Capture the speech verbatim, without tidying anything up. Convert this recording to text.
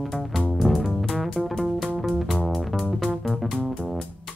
(no speech)